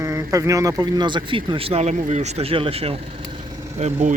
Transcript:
Pewnie ona powinna zakwitnąć, no ale mówię, już te ziele się buja.